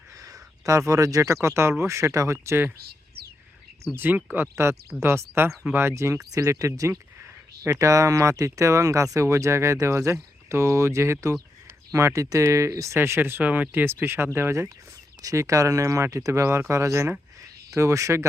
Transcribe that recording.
তারপরে যেটা কথা বলবো সেটা হচ্ছে জিঙ্ক, অর্থাৎ দস্তা বা zinc, selected zinc. এটা মাটিতে এবং গাছে উভয় জায়গায় দেওয়া যায়। তো যেহেতু মাটিতে শেষের সময় টিএসপি সার দেওয়া যায়, সেই কারণে মাটিতে ব্যবহার করা যায় না। তো অবশ্যই।